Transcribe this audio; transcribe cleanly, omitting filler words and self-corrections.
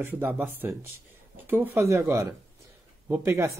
Ajudar bastante. O que que eu vou fazer agora? Vou pegar essa